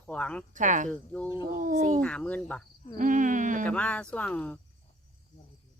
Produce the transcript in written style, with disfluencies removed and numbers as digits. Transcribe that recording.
ของ ค่ะ ถืออยู่ โอ้ 4-5 หมื่นบ่ อืม แล้วก็มาช่วง